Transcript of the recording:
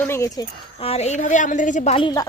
জমে গেছে। আর এইভাবে আমাদের কাছে বালি।